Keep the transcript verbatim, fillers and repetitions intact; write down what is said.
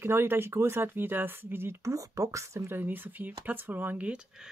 Genau die gleiche Größe hat wie das, wie die Buchbox, damit da nicht so viel Platz verloren geht.